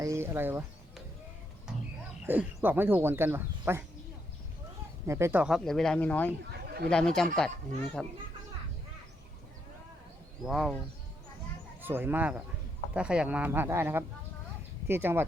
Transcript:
อะไรวะ บอกไม่ถูกเหมือนกันวะไป เดี๋ยวไปต่อครับเดี๋ยวเวลามีน้อย เวลาไม่จำกัดเห็นไหมครับ ว้าว สวยมากอะถ้าใครอยากมา มาได้นะครับ ที่จังหวัด